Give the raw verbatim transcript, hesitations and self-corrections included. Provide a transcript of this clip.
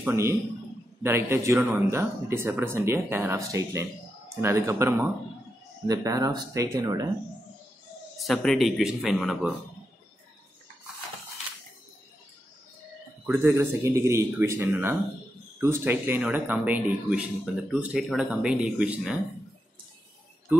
பண்ணி டேரெக்டாக ஜீரோன்னு வந்தால் it is represent a pair of straight line. And அதுக்கப்புறமா இந்த pair of straight லைனோட separate equation find பண்ண போகிறோம். கொடுத்துருக்கிற second degree equation என்னென்னா டூ ஸ்ட்ரைட் லைனோட கம்பைன்டு ஈக்குவேஷன். இப்போ இந்த டூ ஸ்ட்ரைட் லைனோட கம்பைன்டு ஈக்குவேஷனை டூ.